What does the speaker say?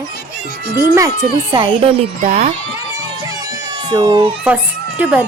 Bhima actually ಸೈಡಲ್ಲಿದ್ದ. So first.